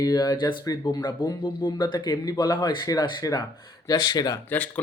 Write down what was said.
Jasprit Bumrah, boom boom Bumrah তাকে এমনি বলা হয় সেরা, সেরা, জাস্ট সেরা, জাস্ট।